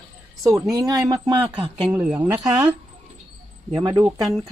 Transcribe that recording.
สูตรนี้ง่ายมากๆค่ะ แกงเหลืองนะคะ เดี๋ยวมาดูกัน